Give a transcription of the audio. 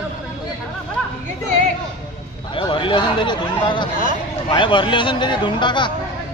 पाया भरले असेल त्याचे धुवून टाका, पाया भरले असेल त्याचे धुवून टाका.